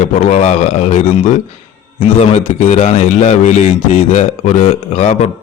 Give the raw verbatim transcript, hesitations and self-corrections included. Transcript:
பொருளாளராக இருந்து இந்து சமயத்துக்கு எதிரான எல்லா வேலையும் செய்த ஒரு ராபர்ட்.